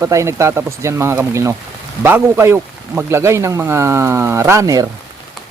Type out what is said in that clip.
Pa tayo nagtatapos dyan, mga kamukil, no? Bago kayo maglagay ng mga runner,